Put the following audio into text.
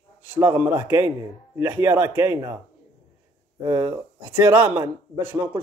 الشلاغم راه كاينين، اللحية راه كاينه. احتراما باش ما نقولش.